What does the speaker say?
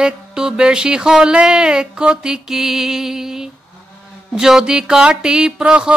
একটু বেশি হলে ক্ষতি কি, যদি কাটি।